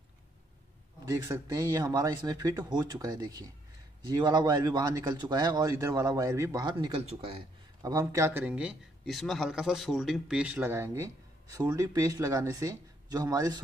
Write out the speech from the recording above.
आप देख सकते हैं ये हमारा इसमें फिट हो चुका है। देखिए ये वाला वायर भी बाहर निकल चुका है और इधर वाला वायर भी बाहर निकल चुका है। अब हम क्या करेंगे, इसमें हल्का सा सोल्डरिंग पेस्ट लगाएंगे। सोल्डरिंग पेस्ट लगाने से जो हमारे